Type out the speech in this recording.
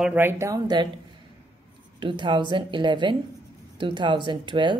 I'll write down that 2011, 2012.